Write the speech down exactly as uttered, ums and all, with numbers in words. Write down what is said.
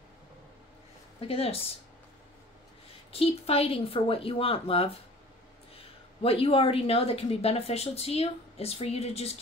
Look at this. Keep fighting for what you want, love. What you already know that can be beneficial to you is for you to just